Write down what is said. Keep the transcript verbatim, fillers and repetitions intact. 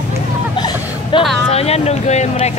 Tuh, soalnya nungguin mereka.